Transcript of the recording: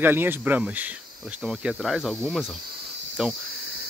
Galinhas Brahmas. Elas estão aqui atrás, algumas, ó. Então,